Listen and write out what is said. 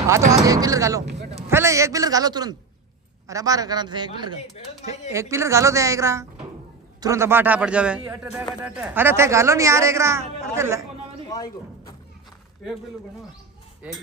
हाँ तो एक पिलर घालो, पहले एक पिलर घालो तुरंत। अरे बाहर करा थे एक पिलर घालो थे एक रा तुरंत बाठा पड़ जावे। अरे थे घालो नहीं यार एक रा। अरे।